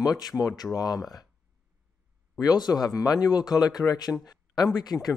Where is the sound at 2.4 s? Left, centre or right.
Left.